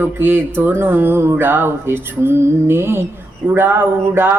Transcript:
কেতন উড়াও হে শূন্যে, উড়াও উড়াও।